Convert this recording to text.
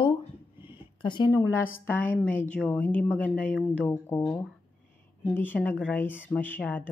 Kasi nung last time, medyo hindi maganda yung dough ko. Hindi siya nag-rise masyado.